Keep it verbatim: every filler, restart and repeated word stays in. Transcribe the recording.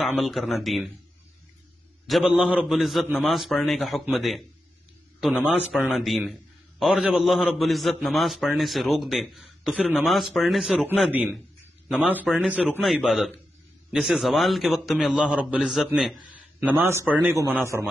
अमल करना दीन है। जब अल्लाह रब्बुल इज़्ज़त नमाज पढ़ने का हुक्म दे तो नमाज पढ़ना दीन है, और जब अल्लाह रब्बुल इज़्ज़त नमाज पढ़ने से रोक दे तो फिर नमाज पढ़ने से रुकना दीन है, नमाज पढ़ने से रुकना इबादत। जैसे ज़वाल के वक्त में अल्लाह रब्बुल इज़्ज़त ने नमाज पढ़ने को मना फरमाया।